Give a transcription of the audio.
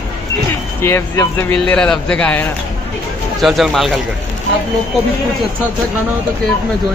KFC जब से bill दे रहा है तब से खाए ना। चल चल माल खाल कर। आप लोग को भी कुछ अच्छा अच्छा खाना हो तो KF में ज्वाइन।